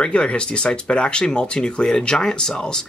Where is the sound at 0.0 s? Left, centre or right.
Centre.